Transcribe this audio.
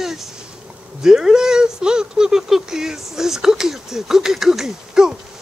There it is. Look, look what Cookie is. There's Cookie up there. Cookie, Cookie, go.